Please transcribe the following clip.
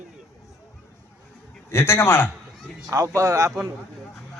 येते का माळा? आपण.